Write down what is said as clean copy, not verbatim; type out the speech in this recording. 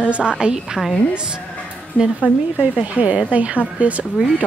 Those are £8. And then if I move over here, they have this Rudolph.